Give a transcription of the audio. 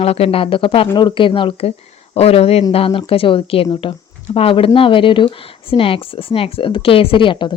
ഉണ്ട്, അതൊക്കെ പറഞ്ഞു കൊടുക്കായിരുന്നു അവൾക്ക്. ഓരോന്ന് എന്താണെന്നൊക്കെ ചോദിക്കുകയായിരുന്നു കേട്ടോ. അപ്പോൾ അവിടുന്ന് അവരൊരു സ്നാക്സ് ഇത് കേസരി കേട്ടോ. അത്.